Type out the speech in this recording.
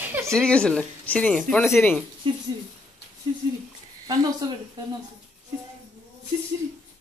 சிரிக்க சொல்லு, சிரிங்க பொண்ணு, சிரிங்க. சிரி சிரி சிரி சிரி. கண்ணு ஒச கண்ணு சிரி சிரி.